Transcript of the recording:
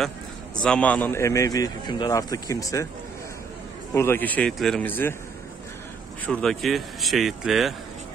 Zamanın Emevi hükümdarı artık kimse buradaki şehitlerimizi şuradaki şehitliğe.